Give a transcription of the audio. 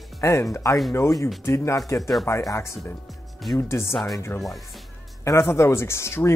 And I know you did not get there by accident. You designed your life. And I thought that was extremely